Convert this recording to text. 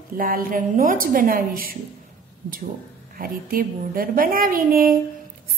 લાલ રંગનો જ બનાવીશું. જો, આ રીતે બોર્ડર બનાવીને.